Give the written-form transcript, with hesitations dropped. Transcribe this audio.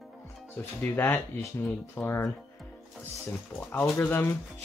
So to do that, you just need to learn a simple algorithm.